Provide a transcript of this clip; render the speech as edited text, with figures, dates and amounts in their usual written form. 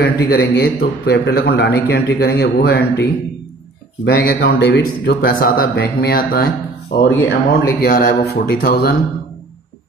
Entry करेंगे तो capital account लाने की एंट्री करेंगे, वो है entry bank account debit, जो पैसा आता है बैंक में आता है और ये अमाउंट लेके आ रहा है वो 40,000।